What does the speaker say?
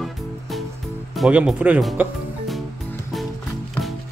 먹이 한번 뿌려줘 볼까?